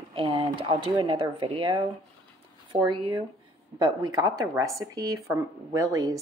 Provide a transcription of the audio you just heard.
And I'll do another video for you, but we got the recipe from Willy's.